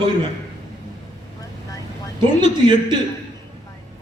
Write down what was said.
போயிடுவேன். 98.